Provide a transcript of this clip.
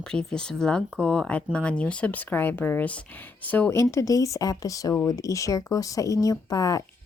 Previous vlog ko at mga new subscribers. So, in today's episode, i-share ko sa inyo pa.